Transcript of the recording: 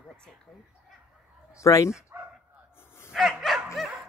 What's it called? Brain.